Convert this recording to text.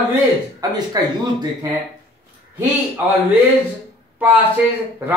Always, अब इसका use देखें, he always passes.